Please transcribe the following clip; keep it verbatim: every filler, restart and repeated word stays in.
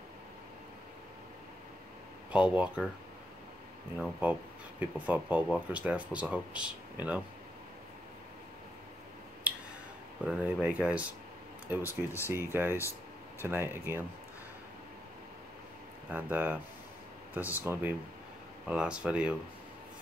Paul Walker, you know, Paul, people thought Paul Walker's death was a hoax, you know. But anyway, guys, it was good to see you guys tonight again. And uh, this is gonna be my last video.